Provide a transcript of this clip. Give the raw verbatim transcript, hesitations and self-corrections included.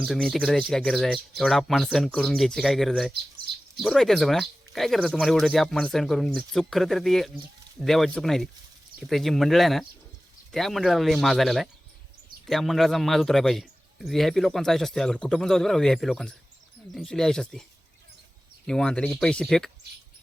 तुम्ही तिकडे जायची काय गरज आहे, एवढा अपमान सहन करून घ्यायची काय गरज आहे? बरोबर आहे त्यांचं पण हा. काय करता तुम्हाला एवढं ते अपमान सहन करून? चूक खरं तर ती देवाची चूक नाही ती. तिथं जी मंडळ आहे ना, त्या मंडळाला लई माज आलेला आहे. त्या मंडळाचा माज उतरायला पाहिजे. V I P लोकांचं आयुष्य असते अगं, कुठं पण जाऊ दे बरं, V I P लोकांचं त्यांची लई आयुष्य असते निवांत, की पैसे फेक.